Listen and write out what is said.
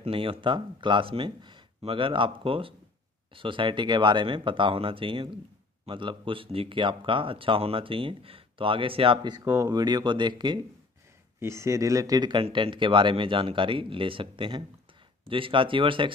नहीं होता क्लास में, मगर आपको सोसाइटी के बारे में पता होना चाहिए, मतलब कुछ जीके आपका अच्छा होना चाहिए। तो आगे से आप इसको वीडियो को देख के इससे रिलेटेड कंटेंट के बारे में जानकारी ले सकते हैं। जो इसका अचीवर।